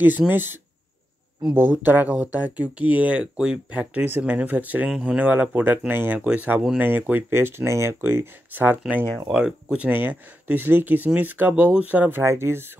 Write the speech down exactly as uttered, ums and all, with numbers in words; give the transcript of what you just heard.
किशमिश बहुत तरह का होता है, क्योंकि ये कोई फैक्ट्री से मैन्युफैक्चरिंग होने वाला प्रोडक्ट नहीं है, कोई साबुन नहीं है, कोई पेस्ट नहीं है, कोई सर्फ नहीं है और कुछ नहीं है। तो इसलिए किशमिश का बहुत सारा वैरायटीज़।